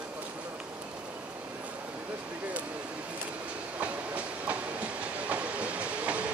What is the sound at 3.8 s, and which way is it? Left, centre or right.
Train, centre.